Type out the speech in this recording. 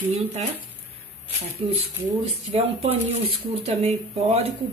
Tá? Saquinho escuro. Se tiver um paninho escuro também pode cobrir.